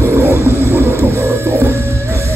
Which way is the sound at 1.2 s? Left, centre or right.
Right.